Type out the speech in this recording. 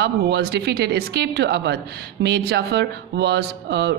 Who was defeated, escaped to Awadh. Mir Jafar was